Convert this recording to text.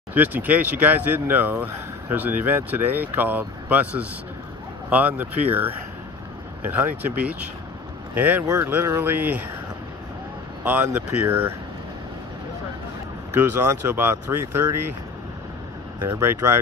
Just in case you guys didn't know, there's an event today called Buses on the Pier in Huntington Beach. And we're literally on the pier. Goes on to about 3:30. Everybody drives.